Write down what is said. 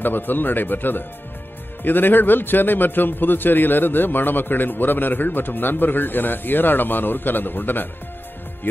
மண்டபத்தில் நடைபெற்றது. இந்த நிகழ்வில் சென்னை மற்றும் புதுச்சேரியிலிருந்து மணமக்களின் உறவினர்கள் மற்றும் நண்பர்கள் என ஏராளமானோர் கலந்து கொண்டனர்.